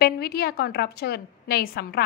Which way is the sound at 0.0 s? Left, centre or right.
Left.